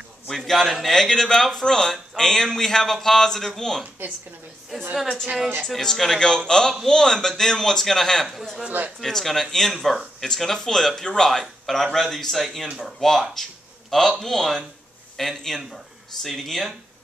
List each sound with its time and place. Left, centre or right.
0.5 s a man's voice: centre
8.6 s speech: right
9.0 s a man's voice: centre
13.3 s a sound: centre
14.2 s a man's voice: centre